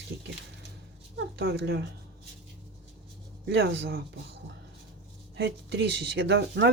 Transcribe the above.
Скільки. Ну так, для запаху. Геть трішечки, да,